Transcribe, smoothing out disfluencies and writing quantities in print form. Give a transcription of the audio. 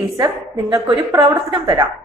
Teacher നിങ്ങൾക്കൊരു പ്രവർത്തനം തരാം.